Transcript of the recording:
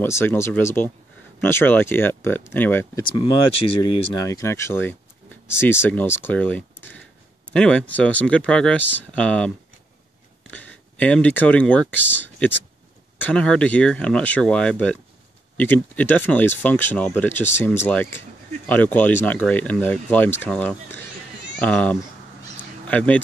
What signals are visible. I'm not sure I like it yet, but anyway, it's much easier to use now. You can actually see signals clearly. Anyway, so some good progress. AM decoding works. It's kind of hard to hear. I'm not sure why, but you can. It definitely is functional, but it just seems like audio quality is not great and the volume's kind of low. I've made